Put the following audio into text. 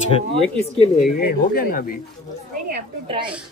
ये किसके लिए? ये हो गया ना अभी? नहीं, have to try.